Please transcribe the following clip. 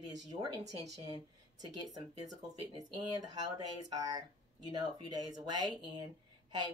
It is your intention to get some physical fitness in. The holidays are, you know, a few days away, and hey,